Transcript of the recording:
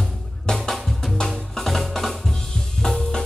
(no speech)